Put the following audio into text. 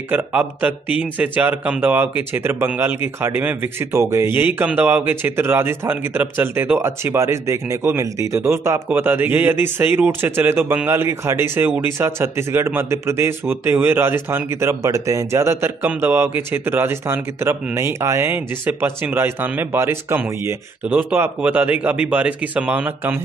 लेकर अब तक 3 से 4 कम दबाव के क्षेत्र बंगाल की खाड़ी में विकसित हो गए। यही कम दबाव के क्षेत्र राजस्थान की तरफ चलते तो अच्छी बारिश देखने को मिलती। तो दोस्तों आपको बता दें ये यदि सही रूट से चले तो बंगाल की खाड़ी से उड़ीसा, छत्तीसगढ़, मध्य प्रदेश होते हुए राजस्थान की तरफ बढ़ते हैं। ज्यादातर कम दबाव के क्षेत्र राजस्थान की तरफ नहीं आए हैं, जिससे पश्चिम राजस्थान में बारिश कम हुई है। तो दोस्तों आपको बता दें कि अभी बारिश की संभावना कम है।